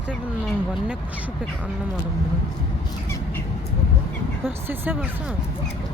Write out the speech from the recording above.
Bundan var. Ne kuşu pek anlamadım bunu. Bak sese baksana.